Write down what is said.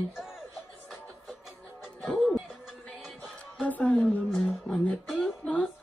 Ooh.